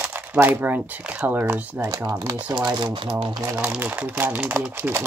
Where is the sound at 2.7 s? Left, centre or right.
Right.